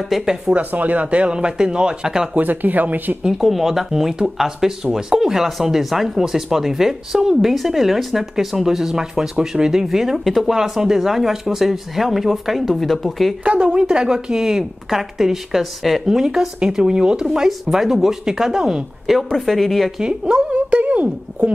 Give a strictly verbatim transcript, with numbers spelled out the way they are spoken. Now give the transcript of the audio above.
Ter perfuração ali na tela, não vai ter notch, aquela coisa que realmente incomoda muito as pessoas. Com relação ao design, como vocês podem ver, são bem semelhantes, né? Porque são dois smartphones construídos em vidro. Então, com relação ao design, eu acho que vocês realmente vão ficar em dúvida, porque cada um entrega aqui características é, únicas entre um e outro, mas vai do gosto de cada um. Eu preferiria aqui, não, não tenho como